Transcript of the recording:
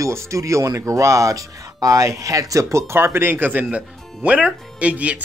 Do a studio in the garage. I had to put carpet in because in the winter it gets